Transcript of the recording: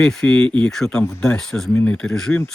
І якщо там вдасться змінити режим,